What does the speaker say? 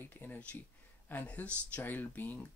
Energy, and his child being.